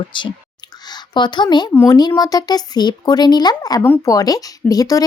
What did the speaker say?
করছি। প্রথমে মনির মতো একটা শেপ করে নিলাম এবং পরে ভেতরে।